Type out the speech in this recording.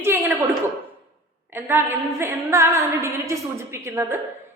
എങ്ങനെ കൊടുക്കും, എന്താണ് അതിന്റെ ഡിവിനിറ്റി സൂചിപ്പിക്കുന്നത്?